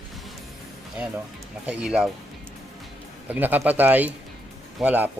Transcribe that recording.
Ayan o, nakailaw. Pag nakapatay, wala po.